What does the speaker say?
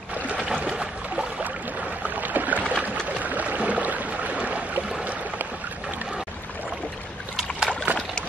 (no speech)